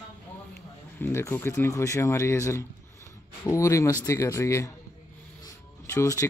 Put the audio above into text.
देखो कितनी खुश है हमारी हेजल, पूरी मस्ती कर रही है। चूस।